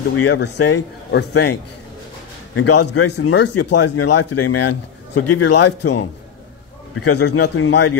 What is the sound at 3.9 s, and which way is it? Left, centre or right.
Speech, left.